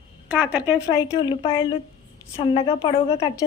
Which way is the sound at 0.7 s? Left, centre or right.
Centre.